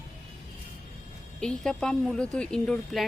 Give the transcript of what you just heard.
Areca পাম মূলত indoor plant.